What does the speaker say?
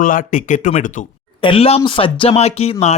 ടിക്കറ്റുമെടുത്തു. എല്ലാം സജ്ജമാക്കി.